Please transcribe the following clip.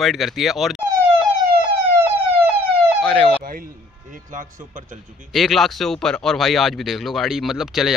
Provide करती है। और अरे वाह भाई 1 लाख से ऊपर चल चुकी, 1 लाख से ऊपर। और भाई आज भी देख लो गाड़ी मतलब चले।